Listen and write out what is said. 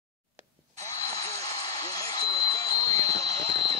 Carpenter will make the recovery, and DeMarcus.